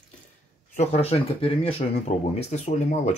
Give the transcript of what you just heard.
Все хорошенько перемешиваем и пробуем. Если соли мало,